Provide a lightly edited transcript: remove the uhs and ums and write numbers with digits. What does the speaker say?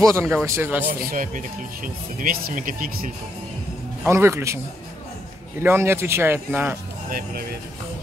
Вот он, Galaxy S23. О, все, я переключился. 200 мегапикселей. А он выключен. Или он не отвечает на... Дай проверю.